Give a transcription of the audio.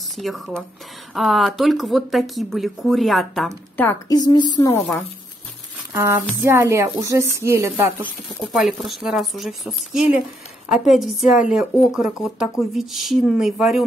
Съехала. Только вот такие были курята. Так, из мясного. Взяли, уже съели, да, то, что покупали в прошлый раз, уже все съели. Опять взяли окорок вот такой ветчинный, вареный.